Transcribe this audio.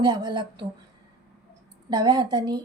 घ्यावा लागतो. डाव्या हाताने.